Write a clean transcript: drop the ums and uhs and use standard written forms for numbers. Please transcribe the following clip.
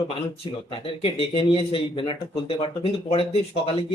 মানুষ ছিল তাদেরকে ডেকে নিয়ে সেই ব্যানারটা খুলতে পারতো, কিন্তু পরের দিন সকালে গিয়ে।